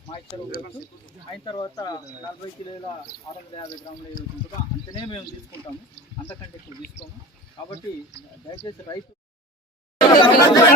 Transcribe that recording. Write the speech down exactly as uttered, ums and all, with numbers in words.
Moisture ఉండొచ్చు. అయిన తర్వాత నలభై కిలోల ఆరు వందల యాభై గ్రాములు ఏదైతే ఉంటుందో అంతనే మేము తీసుకుంటాము, అంతకంటే ఎక్కువ తీసుకోము. కాబట్టి దయచేసి రైతు.